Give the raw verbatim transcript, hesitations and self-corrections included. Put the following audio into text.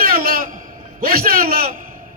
ಅಲ್ಲ, ಘೋಷಣೆ ಅಲ್ಲ.